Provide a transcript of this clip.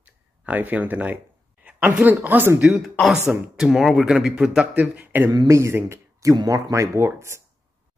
How are you feeling tonight? I'm feeling awesome, dude. Awesome. Tomorrow we're gonna be productive and amazing. You mark my words.